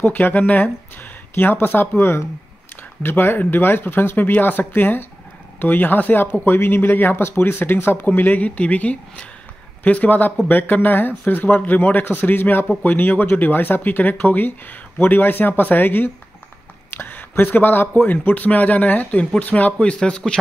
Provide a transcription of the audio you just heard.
आपको क्या करना है कि यहाँ पर आप डिवाइस प्रेफरेंस में भी आ सकते हैं, तो यहाँ से आपको कोई भी नहीं मिलेगी, यहाँ पर पूरी सेटिंग्स आपको मिलेगी टीवी की। फिर इसके बाद आपको बैक करना है। फिर इसके बाद रिमोट एक्सेसरीज में आपको कोई नहीं होगा, जो डिवाइस आपकी कनेक्ट होगी वो डिवाइस यहाँ पर आएगी। फिर इसके बाद आपको इनपुट्स में आ जाना है, तो इनपुट्स में आपको इस तरह से कुछ।